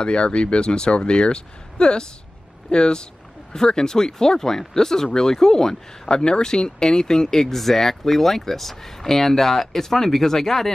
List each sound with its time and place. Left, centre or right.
0.0 s speech: left; by 10.7 s centre